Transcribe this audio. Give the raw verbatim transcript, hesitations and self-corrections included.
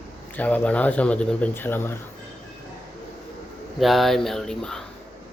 ચાવા બનાવે છે મધુબેન પંચાલ અમારા. જય મેલડીમાં.